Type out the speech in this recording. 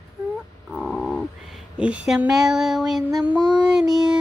Uh-oh. It's Mellow in the morning.